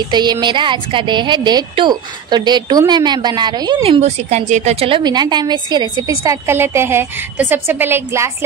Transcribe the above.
तो ये मेरा आज का डे है डे 2। तो डे 2 में मैं बना रही हूँ नींबू शिकंजी। तो चलो बिना टाइम वेस्ट के रेसिपी स्टार्ट कर लेते हैं। तो सबसे पहले एक ग्लास।